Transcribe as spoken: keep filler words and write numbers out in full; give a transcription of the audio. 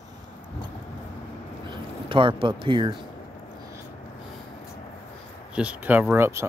Tarp up here, just cover up something.